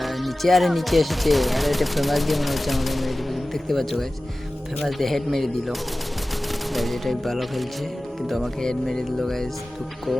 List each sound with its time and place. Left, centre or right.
0.0 s speech: centre
6.7 s speech: centre
8.6 s speech: centre